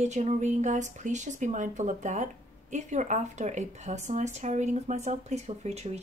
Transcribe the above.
A general reading, guys, please just be mindful of that. If you're after a personalized tarot reading with myself, please feel free to reach